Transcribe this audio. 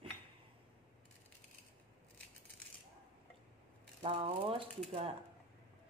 Laos juga.